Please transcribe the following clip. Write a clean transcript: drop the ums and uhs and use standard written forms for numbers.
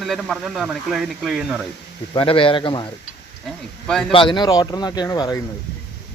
എല്ലാവരും പറഞ്ഞുകൊണ്ട് പറഞ്ഞു നിക്കിളഴി നിക്കിളഴി എന്ന് പറയും. ഇപ്പം അതിന്റെ പേരൊക്കെ മാറി. ഇപ്പം ഇപ്പം അതിനെ റോട്ടർ എന്നൊക്കെയാണ് പറയുന്നത്.